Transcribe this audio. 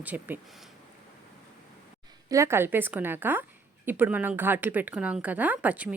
చెప్పి. ఇలా కలిపేసుకున్నాక ఇప్పుడు మనం ఘాట్లు పెట్టుకున్నాం కదా పచ్చిమిర్చి.